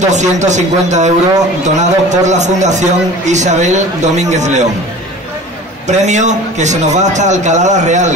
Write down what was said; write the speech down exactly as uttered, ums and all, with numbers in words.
doscientos cincuenta euros donados por la Fundación Isabel Domínguez León. Premio que se nos va hasta Alcalá la Real.